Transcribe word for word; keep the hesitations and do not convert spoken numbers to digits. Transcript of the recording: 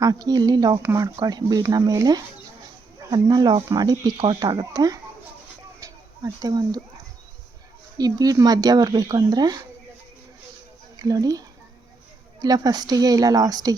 ಹಾಕಿ ಇಲ್ಲಿ ಲಾಕ್ ಮಾಡ್ಕೊಳ್ಳಿ ಬೀಡನ್ನ ಮೇಲೆ. ಅದನ್ನ ಲಾಕ್ ಮಾಡಿ ಪಿಕಾಟ್ ಆಗುತ್ತೆ. ಮತ್ತು ಒಂದು ಈ ಬೀಡ್ ಮಧ್ಯ ಬರಬೇಕು ಅಂದರೆ ನೋಡಿ, ಇಲ್ಲ ಫಸ್ಟಿಗೆ ಇಲ್ಲ ಲಾಸ್ಟಿಗೆ.